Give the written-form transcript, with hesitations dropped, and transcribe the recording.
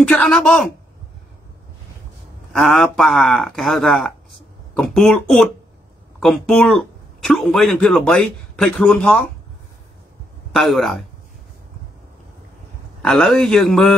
ច្រើនណាស់បងអើប៉ាគេហៅថាកំពូលអួតកំពូលឆ្លក់វៃនឹងភាពល្បីភ្លេចខ្លួនផងទៅបណ្ដោយឥឡូវយើងមើល។